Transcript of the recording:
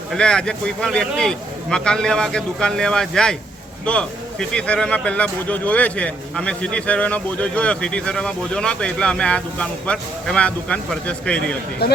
એટલે આજે કોઈ પણ વ્યક્તિ મકાન લેવા કે દુકાન લેવા જાય તો સિટી સર્વેમાં પહેલાં બોજો જોવે છે. અમે સિટી સર્વેનો બોજો જોયો, સિટી સર્વેમાં બોજો નહોતો, એટલે અમે આ દુકાન ઉપર એમાં આ દુકાન પરચેસ કરી હતી.